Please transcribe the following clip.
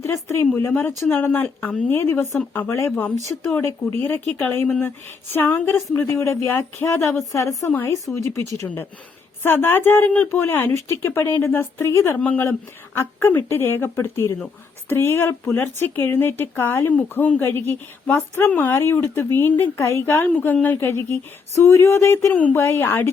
സ്ത്രീ മുലമറച്ചു നടന്നാൽ അന്നേ ദിവസം അവളെ വംശത്തോടെ കുടിയിറക്കി കളയുമെന്ന് ശാങ്കരസ്മൃതിയുടെ വ്യാഖ്യാതാവ് സരസമായി സൂചിപ്പിച്ചിട്ടുണ്ട്. സദാചാരങ്ങൾ പോലെ അനുഷ്ഠിക്കപ്പെടേണ്ടുന്ന സ്ത്രീധർമ്മങ്ങളും അക്കമിട്ട് രേഖപ്പെടുത്തിയിരുന്നു. സ്ത്രീകൾ പുലർച്ചയ്ക്കെഴുന്നേറ്റ് കാലും മുഖവും കഴുകി വസ്ത്രം മാറിയുടുത്ത് വീണ്ടും കൈകാൽ മുഖങ്ങൾ കഴുകി സൂര്യോദയത്തിനു മുമ്പായി.